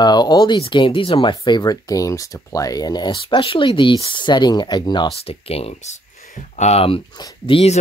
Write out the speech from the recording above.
All these games, these are my favorite games to play, and especially the setting agnostic games. These